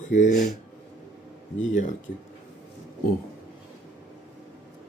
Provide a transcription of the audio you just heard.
Ніякі. О.